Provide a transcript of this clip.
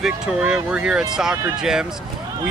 Victoria. We're here at Soccer Gems. We